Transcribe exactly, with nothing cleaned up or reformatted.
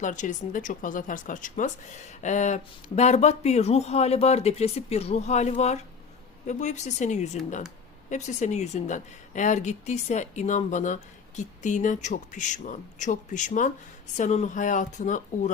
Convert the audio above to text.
İçerisinde çok fazla ters kart çıkmaz. Ee, berbat bir ruh hali var, depresif bir ruh hali var. Ve bu hepsi senin yüzünden. Hepsi senin yüzünden. Eğer gittiyse inan bana, gittiğine çok pişman. Çok pişman. Sen onu hayatına uğra.